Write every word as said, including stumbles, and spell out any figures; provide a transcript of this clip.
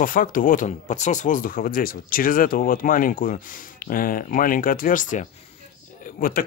По факту вот он, подсос воздуха вот здесь вот. Через эту вот маленькую, э, маленькое отверстие. Вот.